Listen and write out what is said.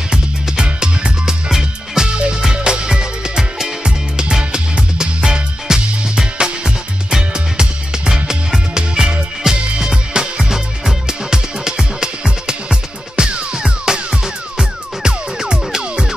(no speech)